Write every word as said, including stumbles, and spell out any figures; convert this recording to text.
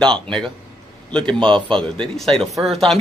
Dunk, nigga. Look at motherfuckers. Did he say the first time?